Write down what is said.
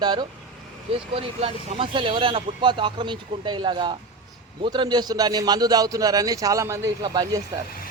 చేసుకొని ఇట్లాంటి సమస్యలు ఎవరైనా ఫుట్పాత్ ఆక్రమించుకుంటే ఇలాగా మూత్రం చేస్తున్నారని, మందు తాగుతున్నారని చాలామంది ఇట్లా బంద్ చేస్తారు.